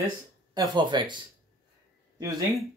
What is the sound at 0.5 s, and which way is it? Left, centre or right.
Speech, centre.